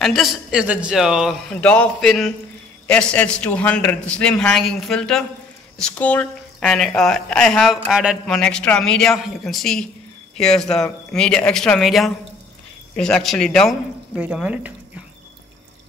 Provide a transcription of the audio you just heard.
And this is the Dolphin SH200, the slim hanging filter. It's cool, and I have added one extra media. You can see here's the media, extra media. It is actually down. Wait a minute. Yeah.